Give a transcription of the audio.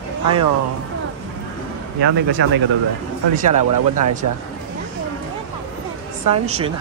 还有，你要那个像那个对不对？那你下来，我来问他一下。三巡。